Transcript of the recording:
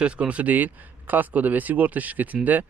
Söz konusu değil. Kaskoda ve sigorta şirketinde.